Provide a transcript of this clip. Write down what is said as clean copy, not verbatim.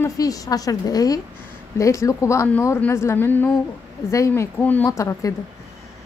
مفيش 10 دقايق لقيت لكم بقى النار نازله منه زي ما يكون مطره كده.